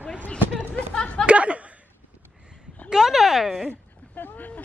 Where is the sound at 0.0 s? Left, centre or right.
Left.